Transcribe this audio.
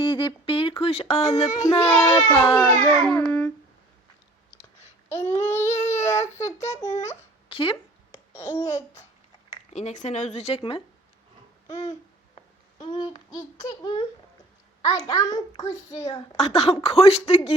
Gidip bir kuş alıp ne yapalım? İneği sütük mü? Kim? İnek. İnek seni özleyecek mi? Hı. İnek gidecek mi? Adam kusuyor. Adam koştu.